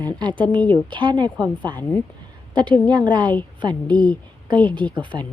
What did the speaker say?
นั้นอาจจะมีอยู่แค่ในความฝัน แต่ถึงอย่างไรฝันดีก็ยังดีกว่าฝัน